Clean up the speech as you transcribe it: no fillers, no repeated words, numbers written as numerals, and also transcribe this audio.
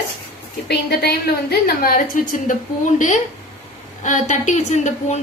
இப்போ இந்த டைம்ல வந்து நம்ம அரைச்சி வச்சிருந்த பூண்டு, தட்டி வச்சிருந்த பூண்டு.